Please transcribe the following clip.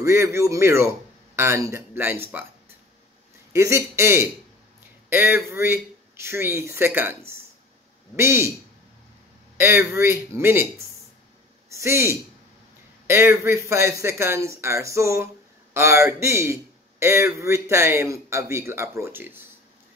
Rear view mirror and blind spot? Is it A, every 3 seconds? B, every minute? C, every 5 seconds or so? Or D, every time a vehicle approaches?